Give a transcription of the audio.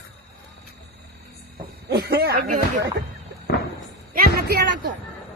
એમ નથી હલાવતો.